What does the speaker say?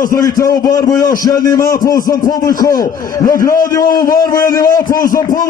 Pozdravite ovu borbu još jednim aplauzom, publiko. Nagradimo ovu borbu jednim aplauzom, publiko.